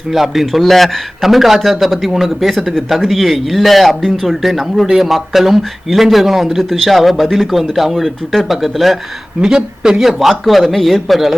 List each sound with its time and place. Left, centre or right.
0.1 s a man's voice: centre
9.4 s speech: centre
10.0 s a man's voice: centre